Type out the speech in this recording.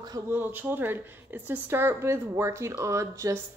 Little children is to start with working on just